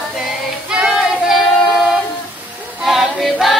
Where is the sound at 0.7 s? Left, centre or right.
Centre.